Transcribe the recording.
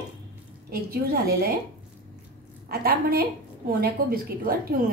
एकजीव झालेलं आहे. आता आपण हे मोनॅको बिस्किटवर ठेवून.